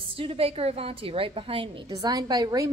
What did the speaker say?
Studebaker Avanti right behind me, designed by Ray